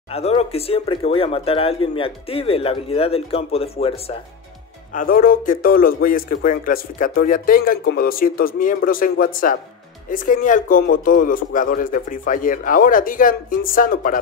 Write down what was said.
Adoro que siempre que voy a matar a alguien me active la habilidad del campo de fuerza. Adoro que todos los güeyes que juegan clasificatoria tengan como 200 miembros en WhatsApp. Es genial como todos los jugadores de Free Fire ahora digan insano para